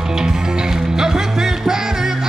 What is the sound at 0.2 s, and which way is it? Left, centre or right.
Music, right.